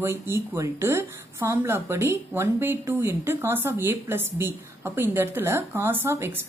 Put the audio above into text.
Equal to formula படி 1 by 2 into cos of A plus B. அப்போ இந்த இடத்துல cos of X.